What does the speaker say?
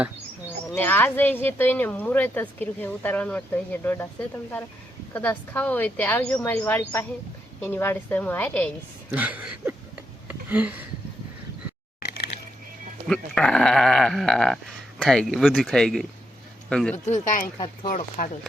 અને આજે છે તો એને મુહૂર્ત જ કર્યું છે ઉતારવાનું, તો જે ડોડા છે. તમ તારે કદાચ ખાવા હોય તે આવજો મારી વાડી પાસે, એની વાડી છે, હું હારે આવીશ. ખાઈ ગઈ, બધું ખાઈ ગઈ, સમજે? બધું કાંઈ ખાધું, થોડો ખાધો.